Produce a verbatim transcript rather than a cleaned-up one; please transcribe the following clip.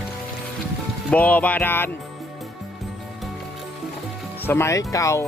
บ่อบาดาล สมัยเก่า